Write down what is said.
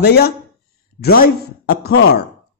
Drive a car.